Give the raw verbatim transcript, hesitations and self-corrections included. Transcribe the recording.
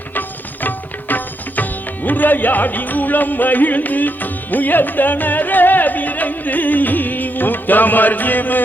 உரையாடி உளம் மகிழ்ந்து உயர்ந்தனரே விரைந்து. உத்தமர்.